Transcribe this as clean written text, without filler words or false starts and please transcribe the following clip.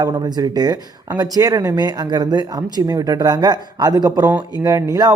ஆகணும் அப்படின்னு சொல்லிட்டு அங்கே சேரனுமே அங்கேருந்து அமுச்சுமே விட்டுடுறாங்க. அதுக்கப்புறம் இங்கே நிலா.